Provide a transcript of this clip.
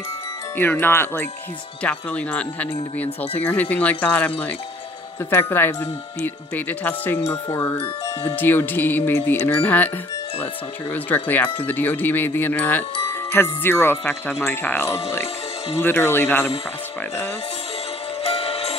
You know, not like he's definitely not intending to be insulting or anything like that. I'm like, the fact that I have been beta testing before the DoD made the internet, well, that's not true, it was directly after the DoD made the internet, has zero effect on my child. Like, literally not impressed by this.